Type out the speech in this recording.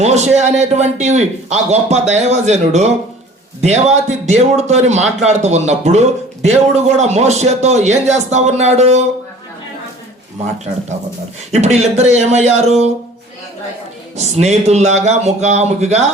మోషే అనేటువంటి ఆ గొప్ప దైవజనుడు దేవాతి దేవుడితోని మాట్లాడుతూ ఉన్నప్పుడు దేవుడు కూడా మోషేతో ఏం చేస్తా ఉన్నాడు? మాట్లాడుతూ ఉన్నాడు. ఇప్పుడు వీళ్ళిద్దరు ఏమయ్యారు? స్నేహితుల్లాగా ముఖాముఖిగా.